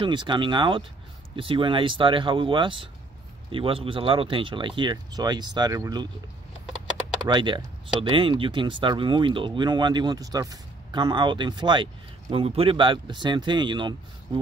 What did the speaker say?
Is coming out. You see when I started how it was? It was with a lot of tension like here. So I started right there. So then you can start removing those. We don't want this one to start come out and fly. When we put it back, the same thing, you know. We